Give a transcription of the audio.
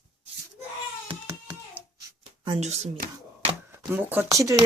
안 좋습니다. 뭐 거치를.